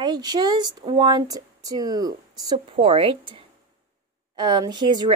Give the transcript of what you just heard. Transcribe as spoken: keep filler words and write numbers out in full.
I just want to support um, his